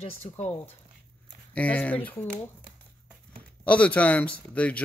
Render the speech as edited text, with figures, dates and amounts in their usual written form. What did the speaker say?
Just too cold. And that's pretty cool. Other times they